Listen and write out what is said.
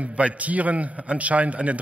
Bei Tieren anscheinend eine